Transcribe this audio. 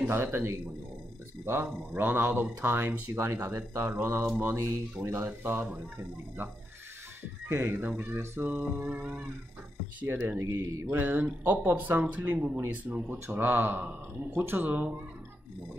다 됐다는 얘기군요. 됐습니까? 뭐 run out of time, 시간이 다 됐다. Run out of money, 돈이 다 됐다. 뭐 이런 표현들입니다. 오케이, 그 다음 계속해서 C에 대한 얘기. 이번에는 어법상 틀린 부분이 있으면 고쳐라. 그럼 고쳐서 뭐.